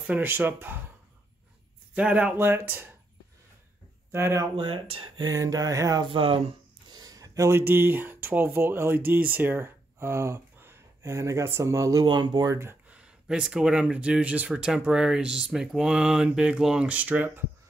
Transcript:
Finish up that outlet, and I have LED 12 volt LEDs here, and I got some Luan board. Basically what I'm going to do just for temporary is just make one big long strip.